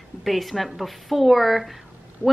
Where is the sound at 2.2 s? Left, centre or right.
Right.